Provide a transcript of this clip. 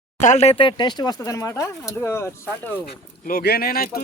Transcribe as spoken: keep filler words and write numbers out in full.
Salt అయితే taste వస్తుంది అనమాట. అందుకు సాల్ట్. లోగేనే.